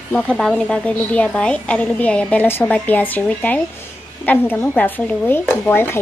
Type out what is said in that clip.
Mo khe babuni bagwi lubia bai, ari lubia ya beloso bai piyaj riwi tai tam hinkhe mo guaphul riwi boil khai.